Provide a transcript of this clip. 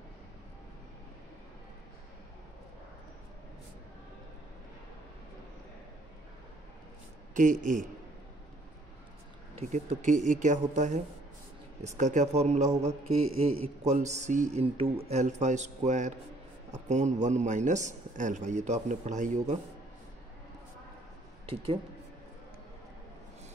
Ka, ठीक है। तो Ka क्या होता है, इसका क्या फॉर्मूला होगा, Ka equal C into alpha square upon 1 minus alpha, ये तो आपने पढ़ा ही होगा, ठीक है।